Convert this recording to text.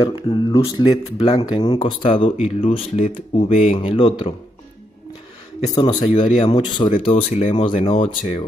Luz LED blanca en un costado y luz LED UV en el otro. Esto nos ayudaría mucho, sobre todo si leemos de noche.